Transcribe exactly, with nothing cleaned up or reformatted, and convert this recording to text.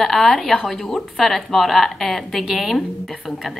Det är jag har gjort för att vara eh, the game. Det funkade.